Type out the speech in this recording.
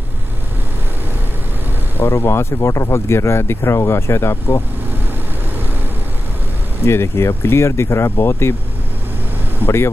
और वहाँ से वाटरफॉल गिर रहा है, दिख रहा होगा शायद आपको। ये देखिए अब क्लियर दिख रहा है, बहुत ही बढ़िया।